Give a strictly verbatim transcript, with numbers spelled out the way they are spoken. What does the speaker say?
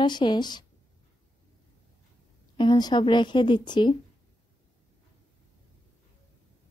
শেষ, এখন সব রেখে দিচ্ছি।